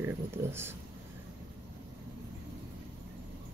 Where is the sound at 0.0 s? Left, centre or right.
Centre.